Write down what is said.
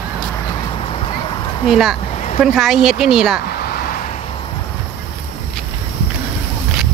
นี่ล่ะ เพิ่นขายเห็ดอยู่นี่ล่ะ